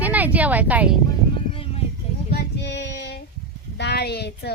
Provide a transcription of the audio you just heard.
ते नाही जेवाय काय. मुगाचे डाळीचं.